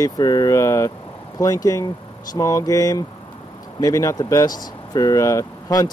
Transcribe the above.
For plinking, small game, maybe not the best for hunting.